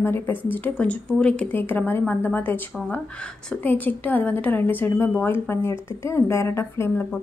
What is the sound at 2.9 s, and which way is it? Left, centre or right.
A woman's voice, centre.